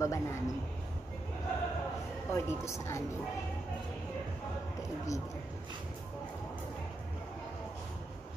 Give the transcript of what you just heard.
Baba namin. Or dito sa amin. Kaibigan.